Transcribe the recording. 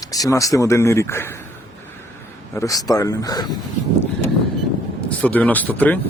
17 модельний рік. Рестайлінг. 193.